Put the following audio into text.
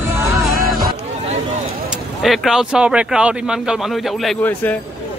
এই ক্ৰাউড চাব পাৰে, ক্ৰাউড ইমান গাল মানুহ এতিয়া ওলাই গৈ আছে।